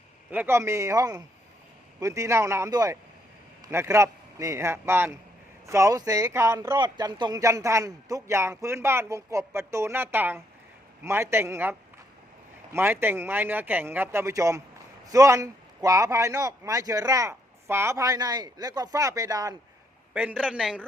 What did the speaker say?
แล้วก็มีห้อง พื้นที่เน่าน้ำด้วย นะครับนี่ฮะบ้านเสาเสคานรอดจันทงจันทัน ทุกอย่างพื้นบ้านวงกบประตูหน้าต่าง ไม้เต็งครับ ไม้เต็งไม้เนื้อแข็งครับท่านผู้ชม ส่วนขวาภายนอกไม้เชอร่า ฝาภายในและก็ฝ้าเพดาน เป็นระแนง